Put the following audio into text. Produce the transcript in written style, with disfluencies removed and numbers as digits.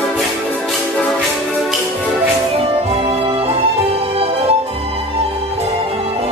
(no speech)